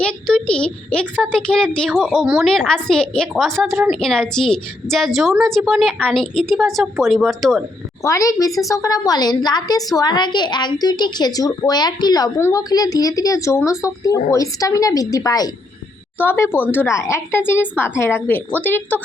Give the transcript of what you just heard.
এক দুইটি একসাথে খেলে দেহ ও মনের আসে এক অসাধারণ এনার্জি, যা যৌন জীবনে আনে ইতিবাচক পরিবর্তন। অনেক বিশেষজ্ঞরা বলেন, রাতে শোয়ার আগে এক দুইটি খেজুর ও একটি লবঙ্গ খেলে ধীরে ধীরে যৌন শক্তি ও স্ট্যামিনা বৃদ্ধি পায়। তবে বন্ধুরা, একটা জিনিস মাথায় রাখবেন, অতিরিক্ত।